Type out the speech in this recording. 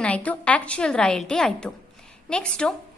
ಆಯಿತು? Actual royalty ಆಯಿತು. Next.